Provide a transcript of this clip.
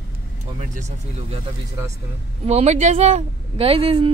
Vomit जैसा feel हो गया था बीच रास्ते में। वॉमिट जैसा गाइस।